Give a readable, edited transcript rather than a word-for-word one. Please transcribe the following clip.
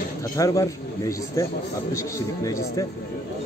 Tatar var mecliste, 60 kişilik mecliste.